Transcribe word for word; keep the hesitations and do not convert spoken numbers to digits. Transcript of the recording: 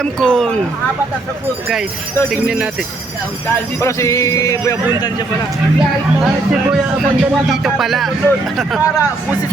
Kung guys, tingnan natin. Pala si Boy Abundan siya pala. Ah, si Kuya Abundan dito pala. Para.